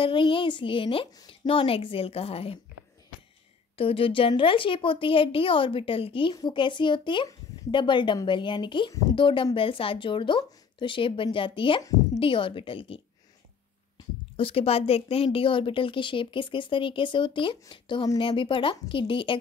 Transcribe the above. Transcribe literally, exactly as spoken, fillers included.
कर रही हैं, इसलिए इन्हें नॉन एक्सियल कहा है। तो जो जनरल शेप होती है डी ऑर्बिटल की वो कैसी होती है, डबल डम्बेल, यानी कि दो डम्बेल साथ जोड़ दो तो शेप बन जाती है डी ऑर्बिटल की। उसके बाद देखते हैं डी ऑर्बिटल की शेप किस किस तरीके से होती है। तो हमने अभी पढ़ा कि डी।